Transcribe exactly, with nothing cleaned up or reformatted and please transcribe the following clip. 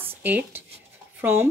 Eight from.